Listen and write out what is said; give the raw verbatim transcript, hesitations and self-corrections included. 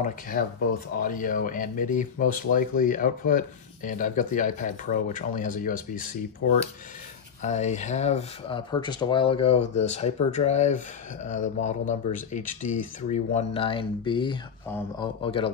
To have both audio and MIDI most likely output, and I've got the iPad Pro, which only has a U S B C port. I have uh, purchased a while ago this HyperDrive. Uh, the model number is H D three one nine B. Um, I'll, I'll get a